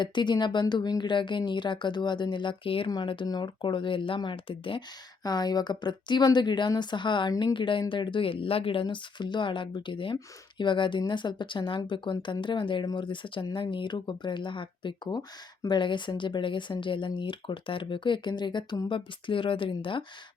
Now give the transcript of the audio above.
ಪ್ರತಿದಿನ ಬಂದು ಹೂವಿನ ಗಿಡಕ್ಕೆ ನೀರು ಹಾಕೋದು, ಅದನ್ನೆಲ್ಲ ಕೇರ್ ಮಾಡೋದು, ನೋಡ್ಕೊಳ್ಳೋದು ಎಲ್ಲ ಮಾಡ್ತಿದ್ದೆ. ಇವಾಗ ಪ್ರತಿಯೊಂದು ಗಿಡನೂ ಸಹ, ಹಣ್ಣಿನ ಗಿಡದಿಂದ ಹಿಡಿದು ಎಲ್ಲ ಗಿಡನೂ ಫುಲ್ಲು ಹಾಳಾಗ್ಬಿಟ್ಟಿದೆ. ಇವಾಗ ಅದಿನ್ನೂ ಸ್ವಲ್ಪ ಚೆನ್ನಾಗಬೇಕು ಅಂತಂದರೆ ಒಂದು 2-3 ದಿವಸ ಚೆನ್ನಾಗಿ ನೀರು ಗೊಬ್ಬರ ಎಲ್ಲ ಹಾಕಬೇಕು. ಬೆಳಗ್ಗೆ ಸಂಜೆ ಬೆಳಗ್ಗೆ ಸಂಜೆ ಎಲ್ಲ ನೀರು ಕೊಡ್ತಾ ಇರಬೇಕು. ಏಕೆಂದರೆ ಈಗ ತುಂಬ ಬಿಸಿಲಿರೋದ್ರಿಂದ.